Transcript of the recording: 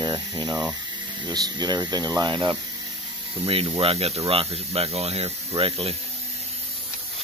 You know, just get everything to line up for me to where I got the rockers back on here correctly.